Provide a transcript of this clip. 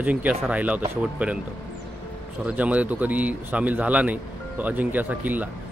अजिंक्य असा राहिला होता शेवटपर्यंत. स्वराज्यामध्ये तो कधी सामील झाला नाही, तो अजिंक्य असा किल्ला.